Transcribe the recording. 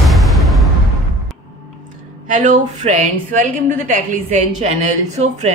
Hello friends, welcome to the Techly Zen channel. So friends,